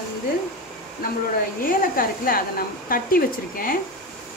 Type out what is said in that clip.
வந்து நம்மளோட ஏலக்காய் இருக்குல்ல, அதை நான் தட்டி வச்சுருக்கேன்.